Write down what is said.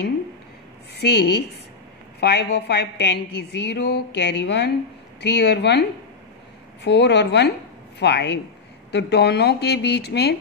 6, 5 और 5 10 की 0, कैरी 1, 3 और 1 4 और 1 5। तो दोनों के बीच में।